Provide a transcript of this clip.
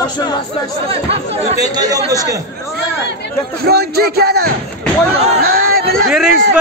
O'tayotgan yonboshga. Fronchik yana. Bering.